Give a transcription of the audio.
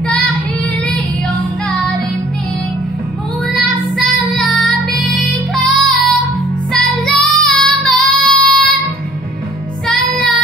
Dahil iyong narinig mula sa labi ko. Salamat! Salamat!